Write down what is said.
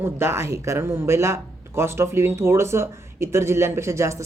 मुद्दा आहे, कारण मुंबईला cost of living थोडंसं इतर जिल्ह्यांपेक्षा जास्त.